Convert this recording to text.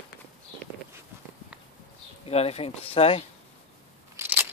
You got anything to say?